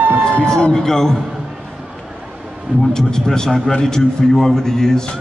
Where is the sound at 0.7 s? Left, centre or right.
Centre.